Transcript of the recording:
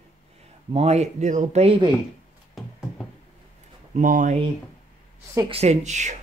My little baby. My 6-inch